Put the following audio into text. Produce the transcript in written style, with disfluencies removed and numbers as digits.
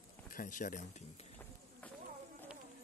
看一下凉亭。